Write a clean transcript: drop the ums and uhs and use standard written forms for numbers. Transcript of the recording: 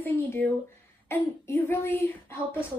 You do, and you really help us.